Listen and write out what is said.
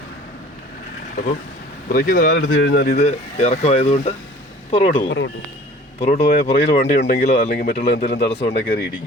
അപ്പം ബ്രേക്കിൽ നിന്ന് കാലെടുത്ത് കഴിഞ്ഞാൽ ഇത് ഇറക്കമായതുകൊണ്ട് പുറകോട്ട് പോകും. പുറകോട്ട് പോയാൽ പുറകിൽ വണ്ടി ഉണ്ടെങ്കിലോ അല്ലെങ്കിൽ മറ്റുള്ള എന്തെങ്കിലും തടസ്സം ഉണ്ടെങ്കിൽ കയറി ഇടിക്കും.